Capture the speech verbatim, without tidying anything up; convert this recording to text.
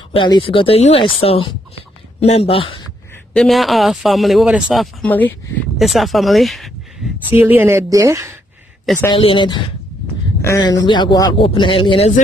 We are leave to go to the U S, so remember, they may our family. Over the our family, this our family. See Leonard there. This our Leonard. And we are going to go up in Leonard.